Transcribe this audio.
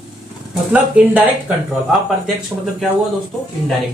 मतलब indirect control. अप्रत्यक्ष मतलब क्या हुआ दोस्तों? इनडायरेक्ट।